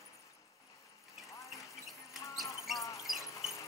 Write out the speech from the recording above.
Weil ich dich immer noch mag.